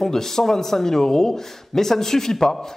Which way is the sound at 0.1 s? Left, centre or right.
Centre.